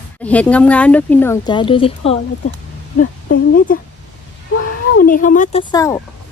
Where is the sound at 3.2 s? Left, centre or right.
Left.